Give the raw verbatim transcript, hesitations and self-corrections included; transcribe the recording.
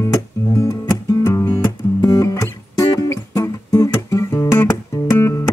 (no speech)